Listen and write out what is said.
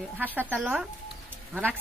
হাসপাতালও।